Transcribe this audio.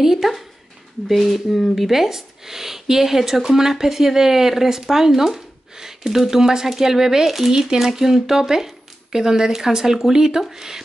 Bibest. Y es esto, es como una especie de respaldo que tú tumbas aquí al bebé y tiene aquí un tope, que es donde descansa el culito.